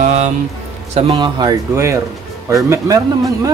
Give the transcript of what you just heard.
Sa mga hardware or meron naman.